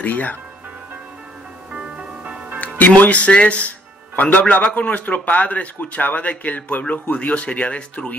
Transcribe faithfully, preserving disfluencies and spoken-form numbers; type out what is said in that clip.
Y Moisés, cuando hablaba con nuestro Padre, escuchaba de que el pueblo judío sería destruido.